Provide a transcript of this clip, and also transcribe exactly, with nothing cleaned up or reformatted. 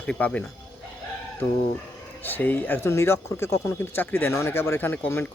পাবে না। তো সেই একজন নিরক্ষরকে কখনো কিন্তু চাকরি দেয় না। অনেকে আবার এখানে কমেন্ট।